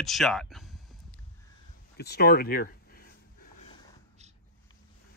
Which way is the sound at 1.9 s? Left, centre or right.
Left.